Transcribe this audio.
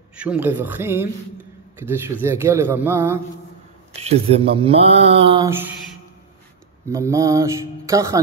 שום רווחים, כדי שזה יגיע לרמה שזה ממש, ממש, ככה.